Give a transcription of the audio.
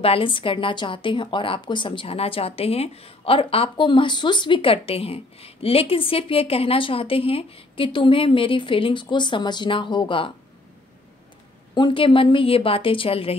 Balance करना चाहते हैं और आपको समझाना चाहते हैं और आपको महसूस भी करते हैं, लेकिन सिर्फ ये कहना चाहते हैं कि तुम्हें मेरी फीलिंग्स को समझना होगा। उनके मन में ये बातें चल रही।